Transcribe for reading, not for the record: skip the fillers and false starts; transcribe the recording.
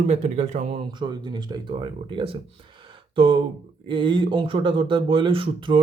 Mathematical term অংশ এই জিনিসটাই তো আসবো, ঠিক আছে? তো এই অংশটা অর্থাৎ বয়েলের সূত্র।